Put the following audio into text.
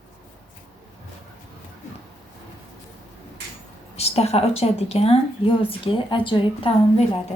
Ishtaha ochadigan yozgi ajoyib taom bo'ladi.